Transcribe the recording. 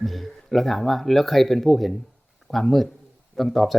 เราถามว่าแล้วใครเป็นผู้เห็นความมืดต้องตอบ